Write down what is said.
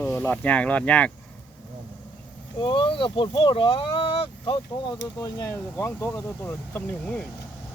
รอดยากรอดยาก โอ้ยก็โพดโพดดอกเขาโตเอาตัวใหญ่ของโตกับตัวสำนิ้วมือ